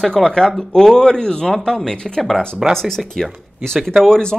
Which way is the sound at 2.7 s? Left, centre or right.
Centre.